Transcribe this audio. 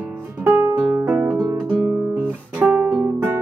(no speech)